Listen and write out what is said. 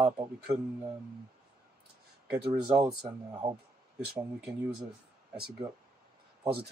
But we couldn't get the results, and I hope this one we can use it as a good positive.